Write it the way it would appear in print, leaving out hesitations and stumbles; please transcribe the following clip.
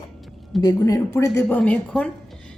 বেগুনের উপরে দেবো আমি এখন।